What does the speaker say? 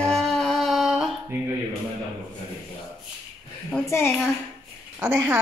啊，應該要咁樣浸浴嘅其實。好正啊！我哋下。